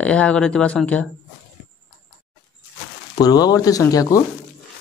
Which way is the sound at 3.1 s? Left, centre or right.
Centre.